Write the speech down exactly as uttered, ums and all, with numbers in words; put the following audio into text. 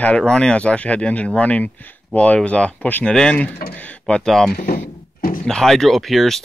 Had it running. I was actually had the engine running while I was uh, pushing it in, but um, the hydro appears